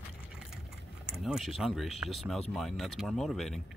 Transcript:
I know she's hungry. She just smells mine. That's more motivating.